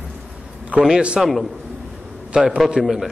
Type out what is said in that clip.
Tko nije sa mnom, taj je protiv mene.